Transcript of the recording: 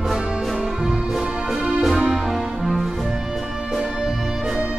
(no speech)